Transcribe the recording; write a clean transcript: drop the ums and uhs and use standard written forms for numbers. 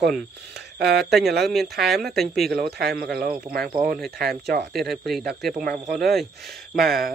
គុណ។ ទិញឥឡូវមានថែមណា ទិញ2គីឡូថែម1គីឡូពុកម៉ែបងប្អូន ហើយថែមចកទៀត ហើយព្រីដឹកទៀតពុកម៉ែបងប្អូនអើយបាទ។